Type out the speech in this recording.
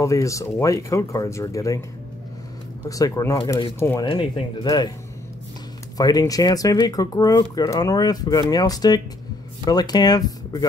All these white code cards we're getting. Looks like we're not going to be pulling anything today. Fighting Chance, maybe? Krokorok, we got Anorith, we got Meowstic, Relicanth, we got